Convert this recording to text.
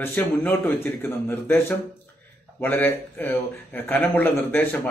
Russia മുന്നോട്ട് വെച്ചിരിക്കുന്ന നിർദ്ദേശം വളരെ കനമുള്ള നിർദ്ദേശമാണ്.